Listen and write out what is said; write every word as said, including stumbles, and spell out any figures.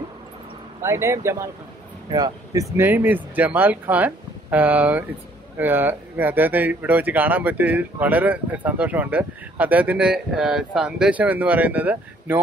My name Jamal Khan. His name is Jamal Khan. Uh, it's, uh, അദ്ദേഹത്തെ ഇവിടെ വെച്ച് കാണാൻ പറ്റിയതിൽ വളരെ സന്തോഷമുണ്ട്. അദ്ദേഹത്തിന്റെ uh, സന്ദേശം എന്ന് പറയുന്നത് നോ.